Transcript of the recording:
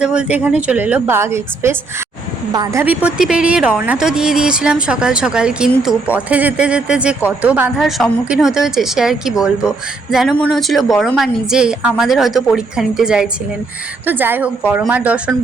বলতে এখানে চলে এলো বাঘ এক্সপ্রেস। বাধা বিপত্তি পেরিয়ে রওনা তো দিয়ে দিয়েছিলাম সকাল সকাল, কিন্তু পথে যেতে যেতে যে কত বাধার সম্মুখীন হতে হয়েছে সে আর কি বলবো। যেন মনে হচ্ছিল বড় মা নিজেই আমাদের হয়তো পরীক্ষা নিতে চাইছিলেন। তো যাই হোক, বড় মার দর্শন।